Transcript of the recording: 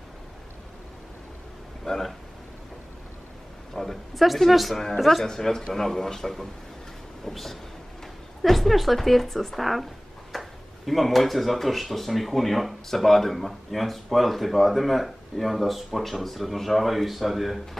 Ne, ne. Ode. Zašto Mislim da sam ja otkrio nogu, znaš tako. Ups. Zašto imaš leptirce u stanu? Imam moljce zato što sam ih unio sa bademima. I oni su pojeli te bademe i onda su počeli da se razmnožavaju i sad je.